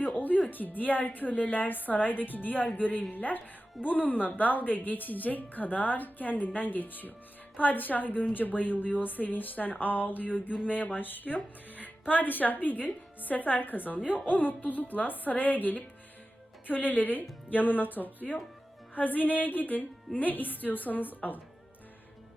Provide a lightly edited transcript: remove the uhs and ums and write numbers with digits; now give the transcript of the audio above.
Oluyor ki diğer köleler, saraydaki diğer görevliler bununla dalga geçecek kadar kendinden geçiyor. Padişahı görünce bayılıyor, sevinçten ağlıyor, gülmeye başlıyor. Padişah bir gün sefer kazanıyor. O mutlulukla saraya gelip köleleri yanına topluyor. Hazineye gidin, ne istiyorsanız alın.